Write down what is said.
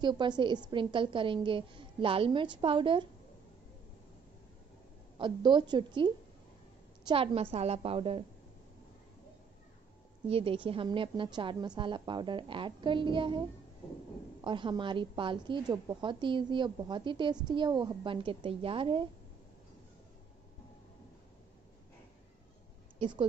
के ऊपर से स्प्रिंकल करेंगे लाल मिर्च पाउडर और 2 चुटकी चाट मसाला पाउडर। ये देखिए, हमने अपना चाट मसाला पाउडर ऐड कर लिया है और हमारी पालकी जो बहुत ही इजी और बहुत ही टेस्टी है वो बन के तैयार है। इसको।